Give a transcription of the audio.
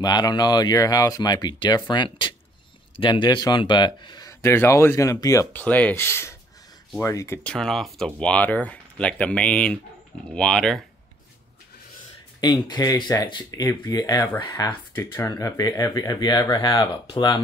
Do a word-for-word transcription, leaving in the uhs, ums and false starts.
I don't know, your house might be different than this one, but there's always gonna be a place where you could turn off the water, like the main water, in case that if you ever have to turn up, if, if you ever have a plumber.